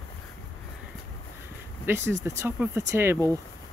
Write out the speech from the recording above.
This is the top of the table.